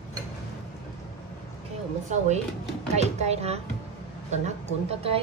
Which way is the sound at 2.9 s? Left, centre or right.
Right.